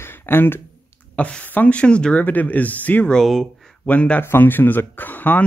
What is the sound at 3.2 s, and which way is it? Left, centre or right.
Speech, centre.